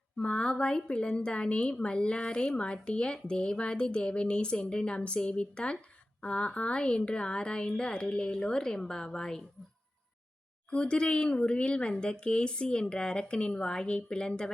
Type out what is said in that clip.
மாவாய் பிளந்தானை மல்லாரை மாட்டிய தேவாதி தேவனை சென்று நாம் சேவித்தால் ஆ ஆ என்று ஆராய்ந்து அருளேலோர் ரெம்பாவாய். குதிரையின் உருவில் வந்த கேசி என்ற அரக்கனின் வாயை பிளந்தவன்.